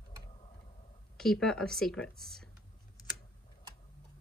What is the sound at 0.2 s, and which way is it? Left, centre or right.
Tick-tock, left.